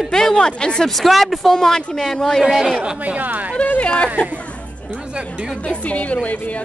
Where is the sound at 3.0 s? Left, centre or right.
Right.